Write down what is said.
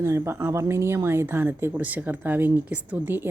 അവർണ്ണനീയമായ ദാനത്തെക്കുറിച്ച് കർത്താവെ അങ്ങേക്ക് സ്തുതി.